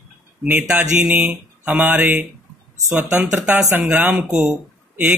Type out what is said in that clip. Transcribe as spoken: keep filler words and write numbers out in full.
नेताजी ने हमारे स्वतंत्रता संग्राम को एक।